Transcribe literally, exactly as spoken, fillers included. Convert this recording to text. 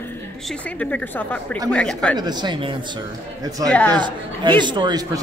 She seemed to pick herself up pretty quick. I mean, it's kind of the same answer. It's like Yeah. as, as stories present.